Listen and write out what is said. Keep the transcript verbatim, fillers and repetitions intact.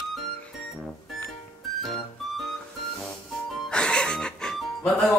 真ん中。